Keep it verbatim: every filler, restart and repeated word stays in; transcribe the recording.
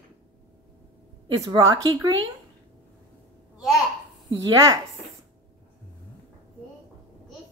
Is Rocky green? Yes. Yes. This, this.